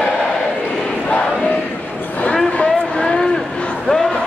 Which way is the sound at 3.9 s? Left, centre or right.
Centre.